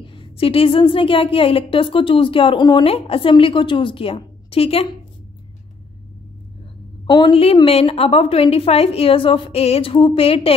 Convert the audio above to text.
Citizens ने क्या किया, इलेक्टर्स को चूज किया और उन्होंने असेंबली को चूज किया, ठीक है। Only men above 25 years of age who pay.